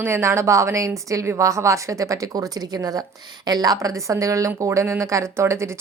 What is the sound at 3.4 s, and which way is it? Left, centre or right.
A woman's voice, right.